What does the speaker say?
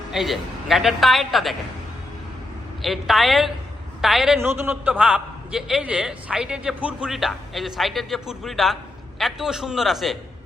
এই যে গাড়িটার টায়ারটা দেখেন, এই টায়ারের নতুনত্ব ভাব, যে এই যে সাইডের যে ফুরফুরিটা, এই যে সাইডের যে ফুরফুরিটা এত সুন্দর আছে।